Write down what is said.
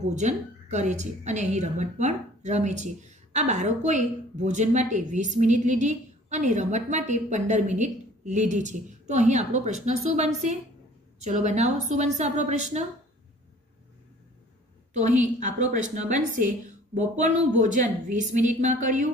ભોજન કરે છે અને અહીં રમત પણ રમે છે. આ બાળકોએ ભોજન માટે 20 મિનિટ લીધી અને રમત માટે 15 મિનિટ લીધી છે. તો અહીં આપણો પ્રશ્ન શું બનશે? ચલો બનાવો, શું બનશે આપણો પ્રશ્ન? તો અહીં આપણો પ્રશ્ન બનશે, બપોરનું ભોજન 20 મિનિટમાં કર્યું.